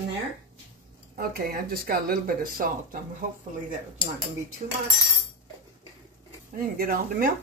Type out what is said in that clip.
In there. Okay, I just got a little bit of salt. Hopefully that's not going to be too much. I didn't get all the milk.